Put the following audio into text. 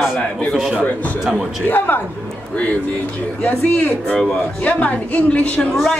Official Tamo J. Yeah, man. Real DJ. You see it? Yeah, man. English and right.